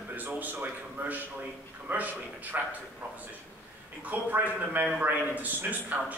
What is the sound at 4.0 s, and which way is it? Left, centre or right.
A man's voice, right.